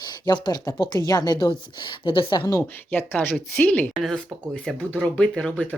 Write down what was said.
Я вперта, поки я не досягну, як кажуть, цілі, я не заспокоюся, буду робити, робити.